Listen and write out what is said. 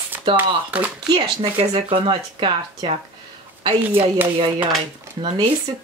Ta, hogy kiesnek ezek a nagy kártyák. Ajjajajajaj. Na nézzük.